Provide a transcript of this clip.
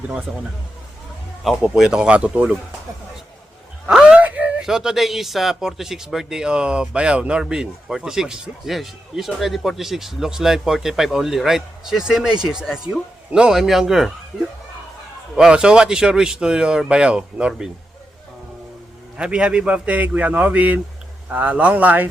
Binawasan ko na. Ako, pupuyat ako katutulog. So today is 46th birthday of Bayaw, Norbin. 46. 46? Yes, he's already 46. Looks like 45 only, right? She's same age as you? No, I'm younger. You? Wow, so what is your wish to your Bayaw, Norbin? Happy, happy birthday, Kuya Norvin. Long life.